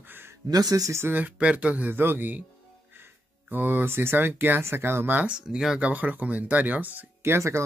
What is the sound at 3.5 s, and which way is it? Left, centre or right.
A man's voice, right.